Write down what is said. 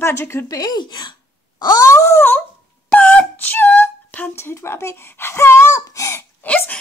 Badger could be. "Oh, Badger," panted Rabbit, "help! It's